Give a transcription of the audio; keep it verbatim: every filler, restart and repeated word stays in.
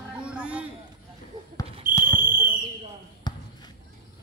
Buri.